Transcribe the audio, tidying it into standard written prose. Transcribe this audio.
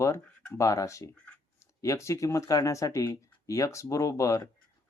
1200. यक्सची किंमत काढण्यासाठी यक्स बरोबर.